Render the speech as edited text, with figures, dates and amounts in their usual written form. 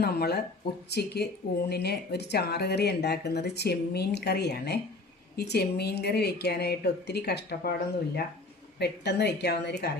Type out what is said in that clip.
നമ്മൾ ഉച്ചയ്ക്ക് ഊണിന് ഒരു ചാറുകറി ഉണ്ടാക്കുന്നത് ചെമ്മീൻ കറിയാണ്. ഈ ചെമ്മീൻ കറി വെക്കാനായിട്ട് ഒത്തിരി കഷ്ടപ്പാടൊന്നുമില്ല, പെട്ടെന്ന് വെക്കാവുന്നൊരു കറി.